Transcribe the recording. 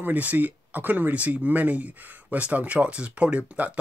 I couldn't really see many West Ham chances. Probably that.